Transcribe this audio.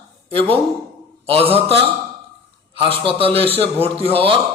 এবং অযথা হাসপাতালে এসে ভর্তি হওয়ার।